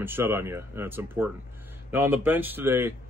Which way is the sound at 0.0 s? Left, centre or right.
Centre.